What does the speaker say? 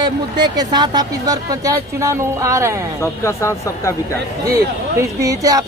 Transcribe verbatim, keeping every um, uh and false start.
मुद्दे के साथ आप इस बार पंचायत चुनाव में आ रहे हैं? सबका साथ सबका विकास। जी, तो इस बीच आप।